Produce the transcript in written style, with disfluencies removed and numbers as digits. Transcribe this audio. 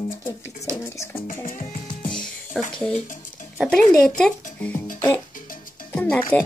Che pizza, non riesco a prendere. Ok, la prendete e andate.